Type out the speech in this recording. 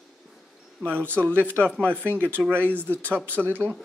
And I also lift up my finger to raise the tops a little.